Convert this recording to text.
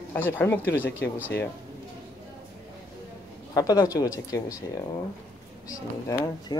다시 발목 뒤로 제껴보세요. 발바닥 쪽으로 제껴보세요. 좋습니다. 제가.